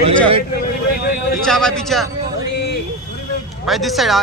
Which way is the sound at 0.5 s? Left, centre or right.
Left.